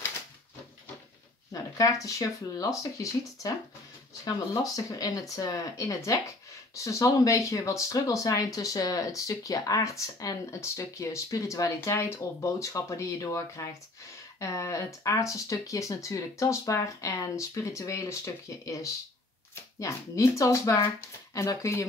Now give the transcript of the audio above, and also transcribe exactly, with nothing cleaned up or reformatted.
Nou, de kaarten shuffelen lastig, je ziet het, hè. Ze gaan wat lastiger in het, uh, in het dek. Dus er zal een beetje wat struggle zijn tussen het stukje aard en het stukje spiritualiteit of boodschappen die je doorkrijgt. Uh, het aardse stukje is natuurlijk tastbaar en het spirituele stukje is, ja, niet tastbaar. En daar kun je